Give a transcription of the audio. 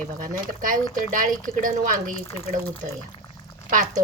बघा, नाहीतर काय होतं, डाळ एकीकडं आणि वांग एकीकडं होतं या पातळ.